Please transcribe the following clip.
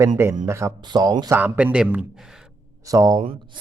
เป็นเด่นนะครับ 2 3 เป็นเด่น 2